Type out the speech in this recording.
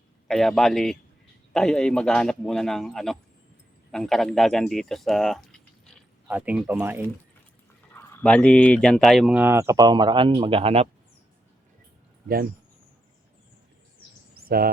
Kaya bali tayo ay maghahanap muna ng karagdagan dito sa ating pamain. Bali diyan tayo mga kapamaraan maghahanap diyan sa.